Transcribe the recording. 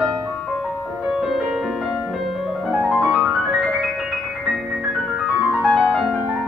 (no speech)